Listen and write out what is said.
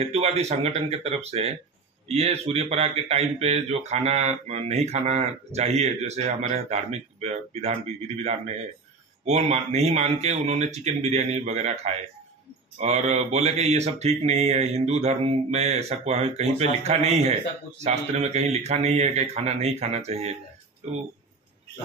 हेतुवादी संगठन के तरफ से ये सूर्यपराग के टाइम पे जो खाना नहीं खाना चाहिए, जैसे हमारे धार्मिक विधान विधि विधान में है, वो नहीं मान के उन्होंने चिकन बिरयानी वगैरह खाए और बोले कि ये सब ठीक नहीं है, हिंदू धर्म में ऐसा कहीं पे लिखा नहीं है, शास्त्र में कहीं लिखा नहीं है कि खाना नहीं खाना चाहिए। तो।